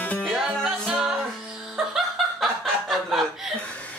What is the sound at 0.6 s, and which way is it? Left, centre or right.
Music, centre.